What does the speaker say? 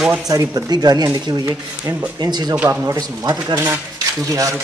बहुत सारी भद्दी गालियाँ लिखी हुई है। इन चीज़ों को आप नोटिस मत करना, क्योंकि यार।